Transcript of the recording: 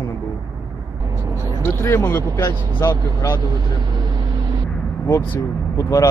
Було. Витримали по 5 залпів граду витримали. Хлопців по два.